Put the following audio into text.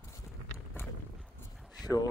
Sure.